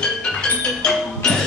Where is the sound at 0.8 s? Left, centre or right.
Centre.